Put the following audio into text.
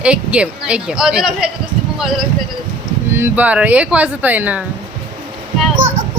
एक गेम, एक गेम. अर्ध लक्ष याच्यात असते, मग अर्ध लक्ष याच्यात असते. बरं, 1 वाजत आहे ना. काय?